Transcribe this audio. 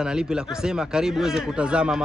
Na lipi la kusema? Karibu uweze kutazama.